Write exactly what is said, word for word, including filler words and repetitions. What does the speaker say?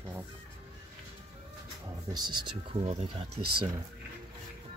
Oh, this is too cool. They got this uh,